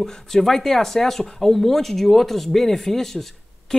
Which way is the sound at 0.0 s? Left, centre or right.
Centre.